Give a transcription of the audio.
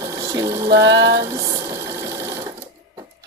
She loves